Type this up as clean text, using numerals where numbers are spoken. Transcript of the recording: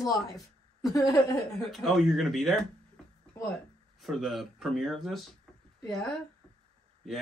Live. Oh, you're gonna be there? What? For the premiere of this? Yeah.